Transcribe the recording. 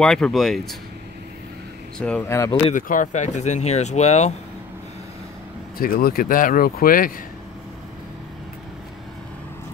Wiper blades. So, and I believe the Carfax is in here as well. Take a look at that real quick.